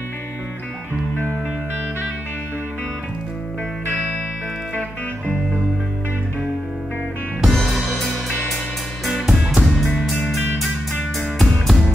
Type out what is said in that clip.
(no speech)